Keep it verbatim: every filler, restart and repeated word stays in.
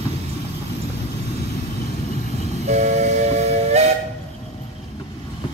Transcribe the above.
(no speech)